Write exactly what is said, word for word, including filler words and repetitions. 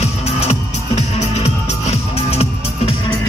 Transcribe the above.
(no speech)